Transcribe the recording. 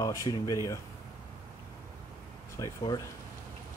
Shooting video. Let's wait for it.